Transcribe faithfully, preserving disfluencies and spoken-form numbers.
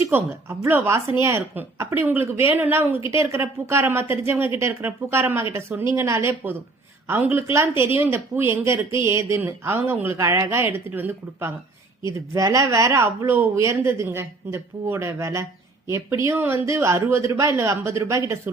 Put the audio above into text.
வச்சுக்கோங்க, அவ்வளோ வாசனையாக இருக்கும். அப்படி உங்களுக்கு வேணும்னா உங்ககிட்ட இருக்கிற பூக்காரம்மா, தெரிஞ்சவங்க கிட்ட இருக்கிற பூக்காரம்மா கிட்ட சொன்னீங்கனாலே போதும், அவங்களுக்கெல்லாம் தெரியும் இந்த பூ எங்கே இருக்குது ஏதுன்னு. அவங்க உங்களுக்கு அழகாக எடுத்துகிட்டு வந்து கொடுப்பாங்க. இது விலை வேற அவ்வளோ உயர்ந்ததுங்க. இந்த பூவோட விலை எப்படியும் வந்து அறுபது ரூபாய் இல்லை ஐம்பது ரூபாய் கிட்ட.